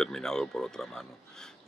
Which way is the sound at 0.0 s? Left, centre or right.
Centre.